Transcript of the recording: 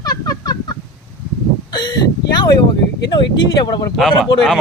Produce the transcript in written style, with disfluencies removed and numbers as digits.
ஏன் என்ன டிவியில போட போற? போடுவேன்.